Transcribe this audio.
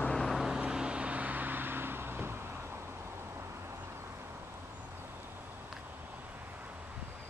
(no speech)